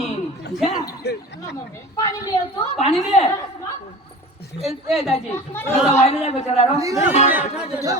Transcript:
छ्या. पाणी ले तो. पाणी दे. ए, ए दाजी, तुला व्हायला जाय बेचारा रो.